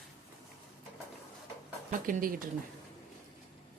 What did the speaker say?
கிண்டிக்கிட்டு இருங்க.